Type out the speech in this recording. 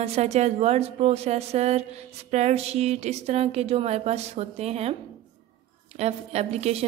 Such as word processor, spreadsheet, इस तरह के जो हमारे पास होते हैं एप्लीकेशन।